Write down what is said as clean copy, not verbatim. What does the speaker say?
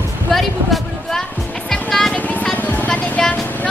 2022 SMK Negeri 1 Bukateja.